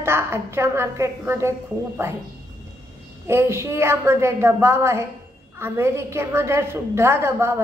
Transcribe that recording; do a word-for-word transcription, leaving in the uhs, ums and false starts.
आजच्या मार्केटमध्ये खूप आहे. एशियामध्ये दबाव आहे, अमेरिकेमध्ये सुद्धा दबाव.